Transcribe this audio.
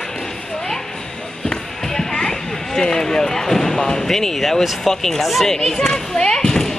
Damn, yo. Vinny, that was fucking sick.